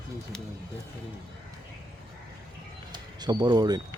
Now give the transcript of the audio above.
সব বড় বড়।